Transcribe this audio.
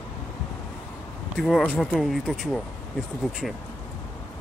Ty vole, až ma to vytočilo. Neskutočne.